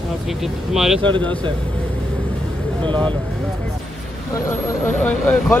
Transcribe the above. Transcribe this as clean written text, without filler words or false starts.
आपके तुम्हारे 10:30 है, बुला लो। ओए, ओए, ओए, ओए, खोल।